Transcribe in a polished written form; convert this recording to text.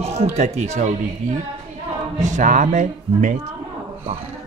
Goed dat is, Olivier. Samen met papa.